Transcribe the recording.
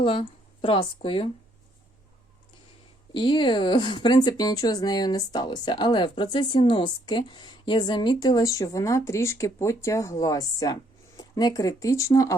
Праскою. І, в принципі, нічого з нею не сталося. Але в процесі носки я замітила, що вона трішки потяглася. Не критично,